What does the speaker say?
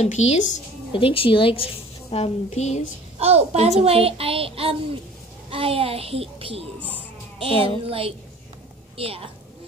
Peas? I think she likes peas. Oh, by the way, I hate peas. And, like, yeah.